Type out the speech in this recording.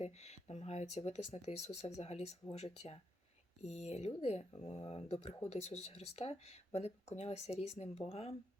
Намагаються витиснити Ісуса взагалі свого життя. І люди до приходу Ісуса Христа, вони поклонялися різним богам.